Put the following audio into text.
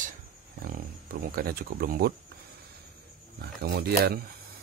yang permukaannya cukup lembut. Nah, kemudian